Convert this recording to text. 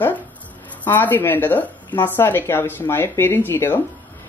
ആദ്യം വേണ്ടത് മസാലയ്ക്ക് ആവശ്യമായ പെരുംജീരകം.